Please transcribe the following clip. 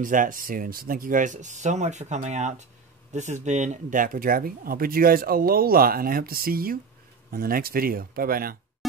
That soon. So thank you guys so much for coming out. This has been Dapper Drabby. I'll bid you guys aloha, and I hope to see you on the next video. Bye-bye now.